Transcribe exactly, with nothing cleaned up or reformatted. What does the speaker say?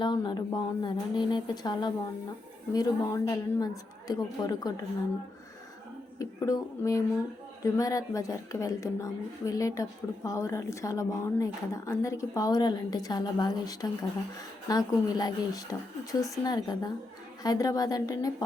ఎలా ఉన్నారు? బాగున్నారా? నేనైతే చాలా బాగున్నా. మీరు బాగుండాలని మనస్ఫూర్తిగా కోరుకుంటున్నాను. ఇప్పుడు మేము జుమేరాత్ బజార్కి వెళ్తున్నాము. వెళ్ళేటప్పుడు పావురాలు చాలా బాగున్నాయి కదా. అందరికీ పావురాలు అంటే చాలా బాగా ఇష్టం కదా. నాకు మీలాగే ఇష్టం. చూస్తున్నారు కదా, హైదరాబాద్ అంటేనే.